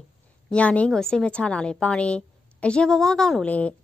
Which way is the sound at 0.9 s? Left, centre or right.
Centre.